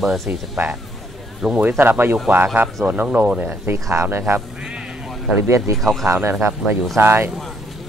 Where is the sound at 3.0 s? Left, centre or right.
Right.